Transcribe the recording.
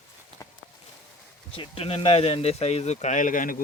చెట్టు నిండా ఇదండి సైజు, కాయలు కానీ.